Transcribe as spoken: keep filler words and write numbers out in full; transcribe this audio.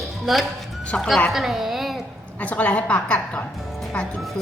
รส ช็อกโกแลต ช็อกโกแลต อ่ะช็อกโกแลตให้ปากัดก่อนให้ปากินครึ่ง